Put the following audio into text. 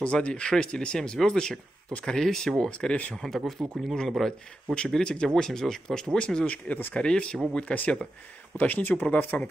Сзади 6 или 7 звездочек, то, скорее всего, вам такую втулку не нужно брать. Лучше берите, где 8 звездочек, потому что 8 звездочек — это, скорее всего, будет кассета. Уточните у продавца.